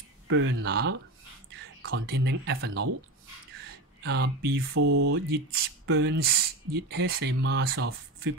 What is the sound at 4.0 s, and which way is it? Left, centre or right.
Speech, right.